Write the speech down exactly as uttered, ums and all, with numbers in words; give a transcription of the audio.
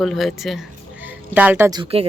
হয়েছে, ডালটা ঝুঁকে।